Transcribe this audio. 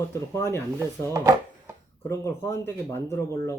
것들은 호환이 안 돼서 그런 걸 호환되게 만들어 보려고.